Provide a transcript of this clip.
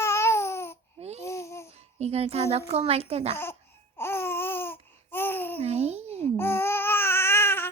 이걸 다 넣고 말 테다. 아이.